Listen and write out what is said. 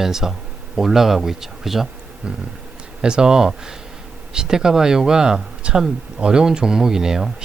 올라가고 있죠. 그죠? 그래서 신테카바이오가 참 어려운 종목이네요.